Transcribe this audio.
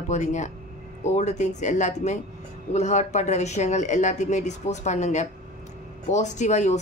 போகிறீங்க. Old things எல்லாத்தையுமே, உங்களை ஹர்ட் பண்ணுற விஷயங்கள் எல்லாத்தையுமே டிஸ்போஸ் பண்ணுங்கள். பாசிட்டிவாக.